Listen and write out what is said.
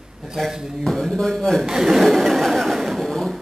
It's actually the new roundabout now. You know?